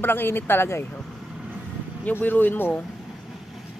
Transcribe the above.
Sobrang init talaga eh. Oh. Yung biruin mo, oh.